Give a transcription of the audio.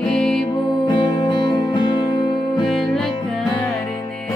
Vivo en la carne.